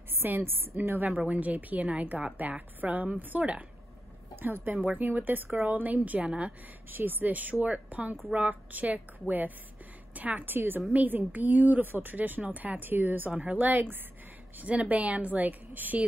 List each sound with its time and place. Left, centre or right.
0.1 s a woman's voice: right
1.1 s a woman's voice: right
6.9 s a woman's voice: right
10.1 s a woman's voice: right